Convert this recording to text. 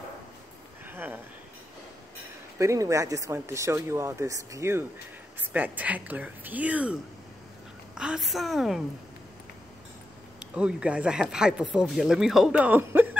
Huh. But anyway, I just wanted to show you all this view. Spectacular view. Awesome. Oh, you guys, I have hypophobia. Let me hold on.